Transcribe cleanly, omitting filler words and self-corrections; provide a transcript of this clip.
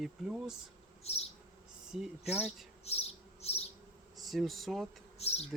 І плюс 5 700.